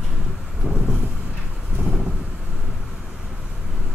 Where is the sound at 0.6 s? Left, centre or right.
Right.